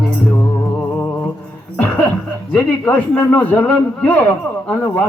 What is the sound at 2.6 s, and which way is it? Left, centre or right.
A man's voice, left.